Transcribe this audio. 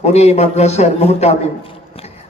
উনি এই মাদ্রাসার মুহতামিম।